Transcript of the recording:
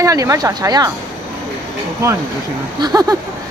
看一下里面长啥样。我告诉你就行了。